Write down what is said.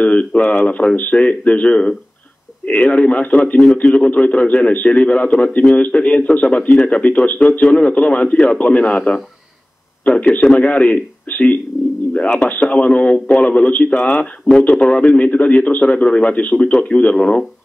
La Française des Jeux era rimasto un attimino chiuso contro le transenne, si è liberato un attimino d'esperienza, Sabatini ha capito la situazione, è andato davanti e gli ha dato la menata, perché se magari si abbassavano un po' la velocità, molto probabilmente da dietro sarebbero arrivati subito a chiuderlo, no?